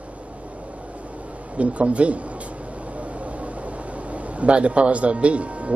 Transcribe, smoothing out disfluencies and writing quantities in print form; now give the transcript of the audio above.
Been convened by the powers that be.